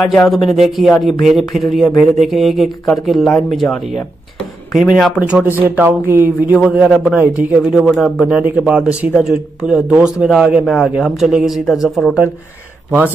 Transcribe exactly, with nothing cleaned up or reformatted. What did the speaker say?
जा तो मैंने देखी यार ये भेड़े फिर रही है, भेड़े देखे एक एक करके लाइन में जा रही है। फिर मैंने अपने छोटे से टाउन की वीडियो वगैरह बनाई, ठीक है। वीडियो बना बनाने के बाद में सीधा जो दोस्त मेरा आ गया, मैं आ गया, हम चले गए सीधा जफर होटल। वहाँ से।